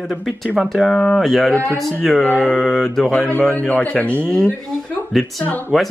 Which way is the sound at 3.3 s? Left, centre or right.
Centre.